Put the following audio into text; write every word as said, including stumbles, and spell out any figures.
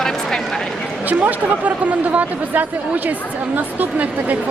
Римська імперія. Чи можете ви порекомендувати взяти участь в наступних таких